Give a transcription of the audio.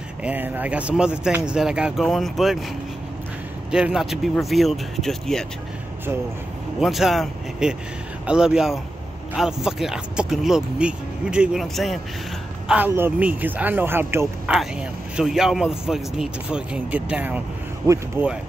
And I got some other things that I got going, but they're not to be revealed just yet. So, one time, I love y'all. I fucking love me. You dig what I'm saying? I love me because I know how dope I am. So y'all motherfuckers need to fucking get down with the boy.